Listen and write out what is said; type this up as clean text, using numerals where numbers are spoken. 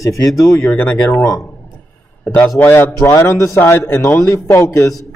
If you do, you're gonna get it wrong. That's why I draw it on the side and only focus.